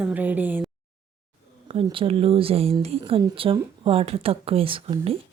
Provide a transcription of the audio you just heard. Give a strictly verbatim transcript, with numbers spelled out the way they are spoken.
Ready అయింది. కొంచెం loose అయింది, కొంచెం వాటర్ తక్కువ వేసుకోండి.